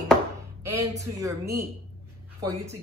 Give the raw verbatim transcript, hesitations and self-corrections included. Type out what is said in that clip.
Into your meat for you to